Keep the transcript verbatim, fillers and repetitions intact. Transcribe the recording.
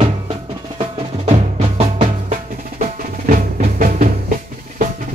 (no speech)